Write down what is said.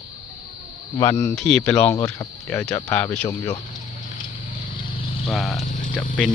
วันที่ไปลองรถครับ เดี๋ยวจะพาไปชมอยู่ ว่าจะเป็น